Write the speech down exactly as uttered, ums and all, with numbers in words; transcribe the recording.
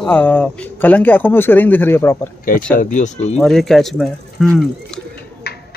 कलंक की आंखों में उसकी रिंग दिख रही है प्रॉपर। कैच कर दिया उसको भी। और ये कैच में है। हम्म।